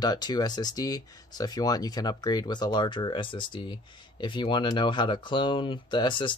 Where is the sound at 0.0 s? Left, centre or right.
Centre.